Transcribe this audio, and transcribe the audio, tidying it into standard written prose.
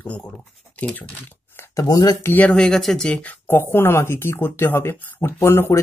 গুণ করবো 300 ডিগ্রি। তা বন্ধুরা, ক্লিয়ার হয়ে গেছে যে কখন আমাকে কি করতে হবে। উৎপন্ন করে।